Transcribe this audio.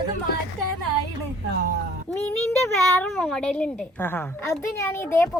മാറ്റാനായിണ്. മിനിന്റെ വേറെ മോഡലുണ്ട്, അത് ഞാൻ ഇതേപോലെ.